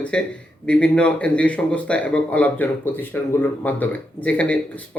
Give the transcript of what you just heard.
বিভিন্ন এনজিও সংস্থা এবং অলাভজনক প্রতিষ্ঠানগুলোর মাধ্যমে, যেখানে।